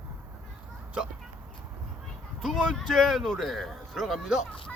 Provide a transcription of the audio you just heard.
자, 두 번째 노래 들어갑니다.